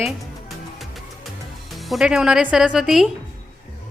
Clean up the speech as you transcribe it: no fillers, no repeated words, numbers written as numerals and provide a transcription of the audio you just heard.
कुठे ठेवणार आहे सरस्वती?